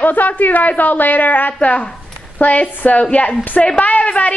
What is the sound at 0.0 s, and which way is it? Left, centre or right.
A man's voice, left.